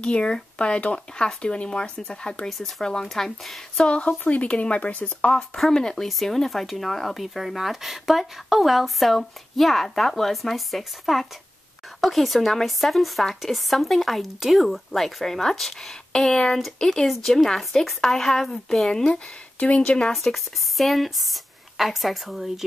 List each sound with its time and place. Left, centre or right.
0.0 s a woman's voice: left
4.3 s speech: left
5.6 s a woman's voice: centre
6.0 s a woman's voice: centre
19.1 s speech: left
20.7 s speech: centre